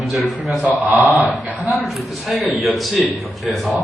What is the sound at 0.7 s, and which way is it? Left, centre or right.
Speech, right.